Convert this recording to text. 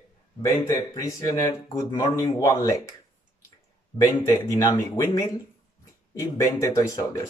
20 Prisoner Good Morning One Leg, 20 Dynamic Windmill y 20 Toy Soldiers.